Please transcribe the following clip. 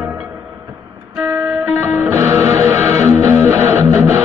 (no speech)